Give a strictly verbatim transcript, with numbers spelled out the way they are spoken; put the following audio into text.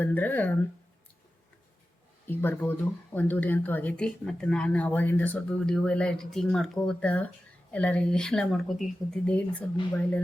ಬಂದ್ರೆ ಈಗ ಬರ್ಬೋದು. ಒಂದೂವರೆ ಅಂತೂ ಆಗೈತಿ. ಮತ್ತು ನಾನು ಅವಾಗಿಂದ ಸ್ವಲ್ಪ ವಿಡಿಯೋ ಎಲ್ಲ ಎಡಿಟಿಂಗ್ ಮಾಡ್ಕೋತ ಎಲ್ಲ ಎಲ್ಲ ಮಾಡ್ಕೋತ ಕೂತಿದ್ದೆ. ಇಲ್ಲಿ ಸ್ವಲ್ಪ ಮೊಬೈಲ್.